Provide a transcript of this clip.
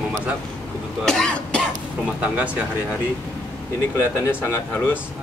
Memasak kebutuhan rumah tangga sehari-hari. Ini kelihatannya sangat halus.